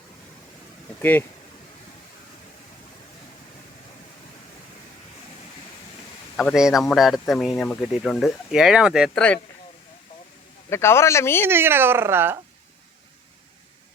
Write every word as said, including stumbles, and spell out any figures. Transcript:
Okay, അപ്പോൾ ദേ നമ്മുടെ അടുത്ത മീൻ നമുക്ക് കിട്ടിയിട്ടുണ്ട്. ഏഴാമത്തെ. എത്ര കവറല്ല, മീൻ ഇരിക്കണ കവറാ.